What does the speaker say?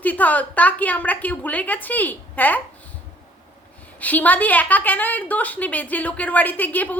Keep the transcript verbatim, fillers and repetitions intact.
তা কি আমরা কেউ ভুলে গেছি? হ্যাঁ, সীমাদি একা কেন এর দোষ নেবে যে লোকের বাড়িতে গিয়ে?